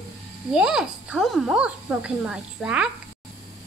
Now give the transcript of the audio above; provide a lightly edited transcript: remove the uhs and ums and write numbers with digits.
Yes, Tom Moss broken my track.